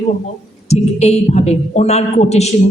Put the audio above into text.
করব ঠিক এইভাবে ওনার কোটেশন।